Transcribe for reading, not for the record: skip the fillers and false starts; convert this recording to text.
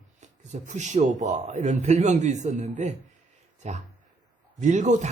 그래서 pushover 이런 별명도 있었는데, 자, 밀고.